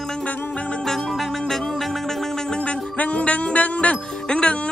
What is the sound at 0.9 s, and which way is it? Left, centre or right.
Music, centre.